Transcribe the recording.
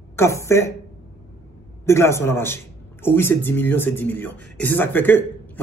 K ap fè deklarasyon nan mache. O wi, se 10 milyon, se 10 milyon. E se sa k fè ke.